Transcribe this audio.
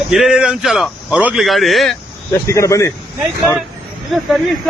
ಇರೇ ಇರೇ ನಿಮಿಷ, ಅವ್ರು ಹೋಗ್ಲಿ ಗಾಡಿ. ಜಸ್ಟ್ ಈ ಕಡೆ ಬನ್ನಿ. ಸ್ನೇಹಿತರೆ, ಇದು ಸರ್ವಿಸ್.